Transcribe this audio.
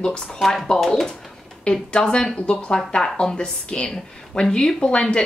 Looks quite bold. It doesn't look like that on the skin. When you blend it